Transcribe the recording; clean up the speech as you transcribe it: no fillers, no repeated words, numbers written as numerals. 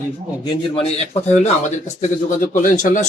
গেঞ্জির মানে এক কথা হলো আমাদের কাছ থেকে যোগাযোগ করলে ইনশাল্লাহ।